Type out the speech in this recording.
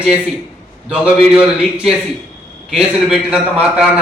చేసి దొంగ వీడియోలు లీక్ చేసి కేసులు పెట్టినంత మాత్రాన.